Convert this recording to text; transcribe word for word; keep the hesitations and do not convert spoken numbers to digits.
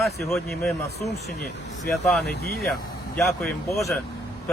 Сьогодні ми на Сумщині, свята неділя. Дякуємо Боже.